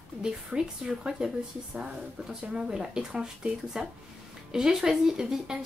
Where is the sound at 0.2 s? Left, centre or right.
Centre.